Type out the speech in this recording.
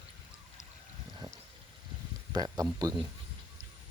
แปะตำปึง